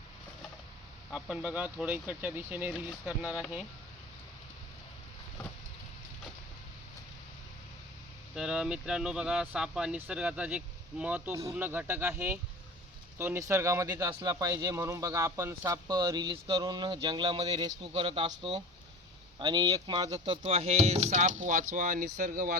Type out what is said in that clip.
आपण बघा थोडं इकडच्या दिशेने रिलीज करणार आहे. तर मित्रांनो बघा, साप हा निसर्गाचा जे महत्त्वपूर्ण घटक आहे तो निसर्गामध्येच असला पाहिजे. म्हणून बघा आपण साप रिलीज करून जंगलामध्ये रेस्क्यू करत असतो. आणि एक माझं तत्व आहे, साप वाचवा निसर्ग वाचवा.